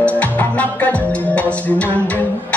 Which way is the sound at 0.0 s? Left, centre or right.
Left.